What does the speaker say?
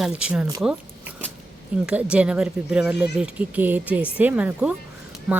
ఇచ్చినాం అనుకో, ఇంకా జనవరి ఫిబ్రవరిలో వీటికి కేర్ చేస్తే మనకు.